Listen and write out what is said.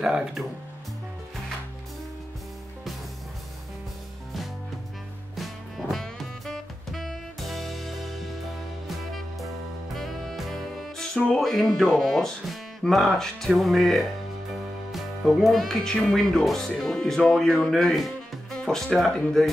I've done. Sow indoors, March till May. A warm kitchen windowsill is all you need for starting these.